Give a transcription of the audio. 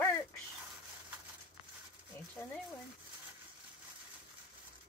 Works. It's a new one.